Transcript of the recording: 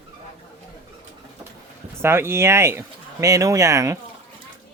สาวเอี้ยเมนูหยัง?